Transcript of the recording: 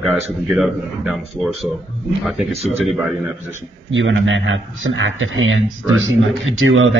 Guys who can get up and down the floor. So I think it suits anybody in that position. You and Amen have some active hands. Do you seem like a duo that